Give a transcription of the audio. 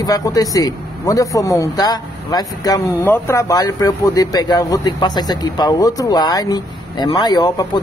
Vai acontecer? Quando eu for montar, vai ficar mó trabalho para eu poder pegar. Eu vou ter que passar isso aqui para outro line, é maior, para poder.